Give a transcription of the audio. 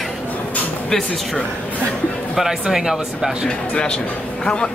This is true. But I still hang out with Sebastian. Sebastian, how much?